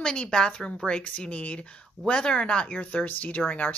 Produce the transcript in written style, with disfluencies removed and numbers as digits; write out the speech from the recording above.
Many bathroom breaks you need, whether or not you're thirsty during our